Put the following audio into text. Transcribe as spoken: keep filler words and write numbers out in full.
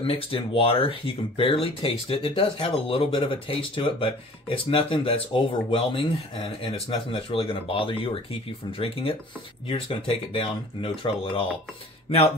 Mixed in water. You can barely taste it. It does have a little bit of a taste to it, but it's nothing that's overwhelming, and, and it's nothing that's really gonna bother you or keep you from drinking it. You're just gonna take it down, no trouble at all. Now,